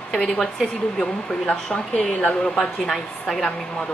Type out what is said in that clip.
Se avete qualsiasi dubbio comunque vi lascio anche la loro pagina Instagram in modo